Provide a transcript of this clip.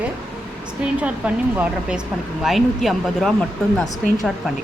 Screenshot பண்ணி உங்கள் ஆர்டரை ப்ளேஸ் பண்ணிக்கோங்க. 550 ரூபா மட்டும்தான். ஸ்க்ரீன்ஷாட் பண்ணி.